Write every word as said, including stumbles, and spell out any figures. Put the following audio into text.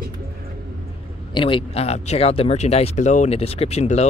Anyway, uh, check out the merchandise below in the description below.